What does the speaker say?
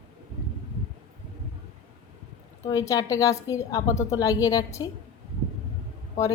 তো এই চারটে গাছ কি আপাতত লাগিয়ে রাখছি, পরে।